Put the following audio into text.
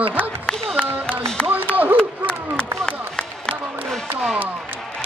Hands together and join the Who Crew for the Cavalier Song.